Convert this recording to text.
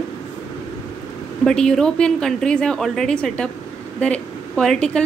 But European countries have already set up their political.